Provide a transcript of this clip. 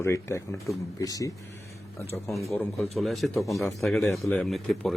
রেটটা এখন একটু বেশি। আর যখন গরমকাল চলে আসে তখন রাস্তাঘাটে অ্যাপেল এমনিতে পড়ে।